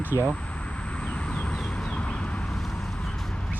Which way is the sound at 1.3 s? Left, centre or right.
Left.